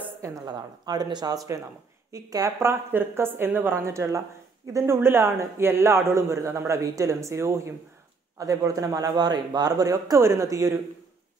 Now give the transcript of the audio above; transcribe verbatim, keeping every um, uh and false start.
എന്നുള്ളതാണ് ആടിന്റെ ശാസ്ത്രീയ നാമം. ഈ കാപ്ര ഹിർക്കസ് എന്ന് പറഞ്ഞിട്ടുള്ള ഇതിന്റെ ഉള്ളിലാണ് ഈ എല്ലാ ആടുകളും വരുന്നത്. നമ്മുടെ ബീറ്റലും സിരോഹിയും അതേപോലെ തന്നെ മലബാറയും ബാർബറിയും ഒക്കെ വരുന്നത് ഈ ഒരു.